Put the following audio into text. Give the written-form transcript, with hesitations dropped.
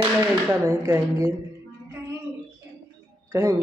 नहीं, ऐसा नहीं कहेंगे। कहेंगे। कहेंगे।